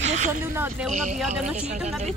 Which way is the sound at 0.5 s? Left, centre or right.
Centre.